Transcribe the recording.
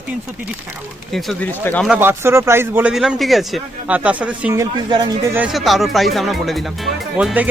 330 টাকা পড়বে। 330 টাকা। আমরা বাক্সেরও প্রাইস বলে দিলাম, ঠিক আছে? আর তার সাথে সিঙ্গেল পিস যারা নিতে চাইছে তারও প্রাইস আমরা বলে দিলাম। বলতে।